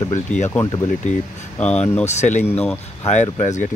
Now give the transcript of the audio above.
Accountability, no selling, no higher price, getting.